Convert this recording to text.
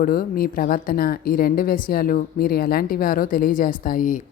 మీ ప్రవర్తన, ఈ రెండు విషయాలు మీరు ఎలాంటి వారో తెలియజేస్తాయి.